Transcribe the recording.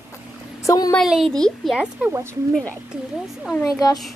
So my lady, yes, I watch Miraculous. Oh my gosh.